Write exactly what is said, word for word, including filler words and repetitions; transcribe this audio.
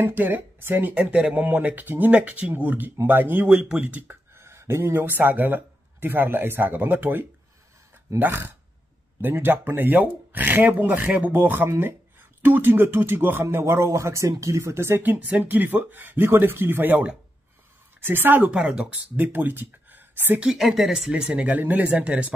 Intérêt, seeni intérêt moom moo nekk ci ñi nekk ci nguur gi mbaa ñiy woy politique. Dañuy ñëw saaga la, tifaar la ay saaga ba nga tooy, ndax dañu jàpp ne yow xeebu nga, xeebu boo xam ne tuuti nga, tuuti goo xam ne waroo wax ak seen kilifa, te seen seen kilifa li ko def kilifa yow la. C'est ça le paradoxe des politiques: ce qui intéresse les Sénégalais ne les intéresse pas.